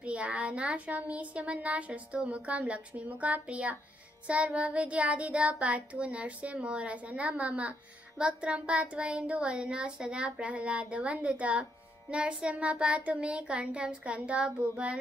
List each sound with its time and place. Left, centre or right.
0.0 s a child's voice: right